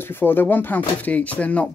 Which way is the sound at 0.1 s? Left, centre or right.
Left.